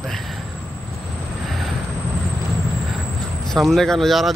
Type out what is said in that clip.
सामने का नज़ारा।